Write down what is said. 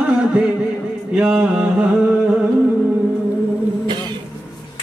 दे या।